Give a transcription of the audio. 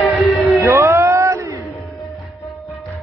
Joli.